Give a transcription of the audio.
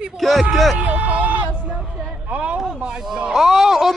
Get. Oh my god. Oh.